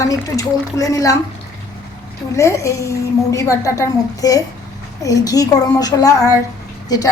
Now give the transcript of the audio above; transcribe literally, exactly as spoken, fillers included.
আমি একটু ঝোল তুলে নিলাম, তুলে এই মৌরি বাটাটার মধ্যে এই ঘি, গরম মশলা আর যেটা।